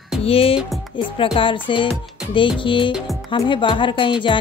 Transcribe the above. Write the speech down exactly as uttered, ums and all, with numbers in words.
ये इस प्रकार से देखिए, हमें बाहर कहीं जाने।